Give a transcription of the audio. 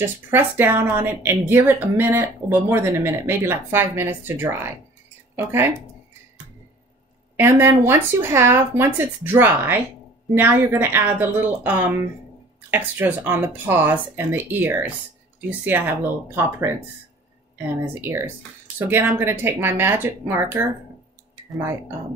Just press down on it and give it a minute, well, more than a minute, maybe like 5 minutes to dry. Okay? And then once it's dry, now you're going to add the little extras on the paws and the ears. Do you see I have little paw prints and his ears? So again, I'm going to take my magic marker, or my